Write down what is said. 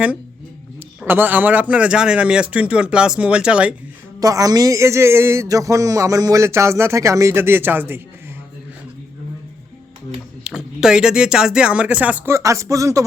আমার আপনারা জানেন আমি S21 plus mobile চালাই। তো আমি এই যখন আমার মোবাইলে চার্জ না থাকে, আমি এটা দিয়ে চার্জ দিই। তো এটা দিয়ে চার্জ দিয়ে আমার কাছে আজ পর্যন্ত।